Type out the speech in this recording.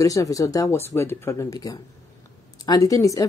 Of result, that was where the problem began. And the thing is,